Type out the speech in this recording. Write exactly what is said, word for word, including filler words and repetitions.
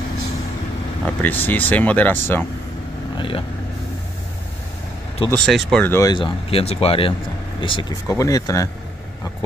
Aprecie sem moderação. Aí, ó. Tudo seis por dois, ó, quinhentos e quarenta. Esse aqui ficou bonito, né? A cor.